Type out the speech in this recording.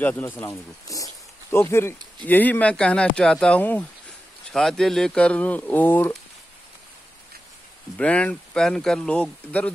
तो फिर यही मैं कहना चाहता हूँ, छाते लेकर और ब्रांड पहनकर लोग इधर।